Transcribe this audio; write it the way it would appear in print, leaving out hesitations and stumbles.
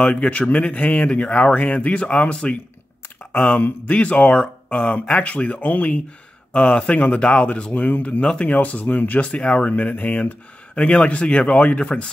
You've got your minute hand and your hour hand. These are obviously, actually the only thing on the dial that is lumed. Nothing else is lumed, just the hour and minute hand. And again, like I said, you have all your different